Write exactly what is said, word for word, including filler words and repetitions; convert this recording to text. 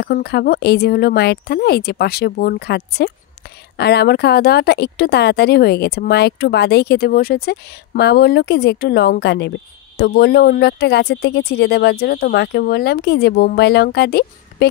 এখন খাবো। এই যে হলো মায়ের থালা, এই যে পাশে বোন খাচ্ছে। আর আমার খাওয়া দাওয়াটা একটু তাড়াতাড়ি হয়ে গেছে, মা একটু বাদেই খেতে বসেছে। মা বললো কি যে একটু লঙ্কা নেবে, তো বললো অন্য একটা গাছের থেকে ছিঁড়ে দেওয়ার জন্য। তো মাকে বললাম কি যে বোম্বাই লঙ্কা দিই।